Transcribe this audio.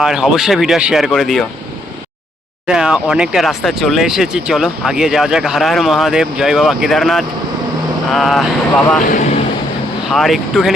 আর অবশ্যই video share করে দিও। অনেকটা রাস্তা চলে এসেছি, চলো আগিয়ে যাওয়া যাক। হর হর মহাদেব, জয় বাবা কেদারনাথ। বাবা আর একটুখানি।